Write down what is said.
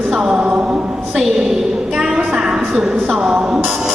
2 4 9 3 0 2